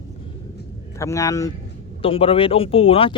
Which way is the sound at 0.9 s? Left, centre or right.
Centre.